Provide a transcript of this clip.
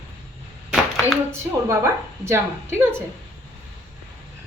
এই হচ্ছে ওর বাবার জামা, ঠিক আছে?